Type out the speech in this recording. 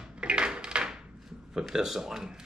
Put this on.